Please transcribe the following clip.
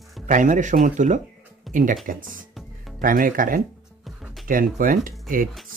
Primary সমতুল্য inductance, primary current 10.8।